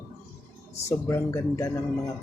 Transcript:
Sobrang ganda ng mga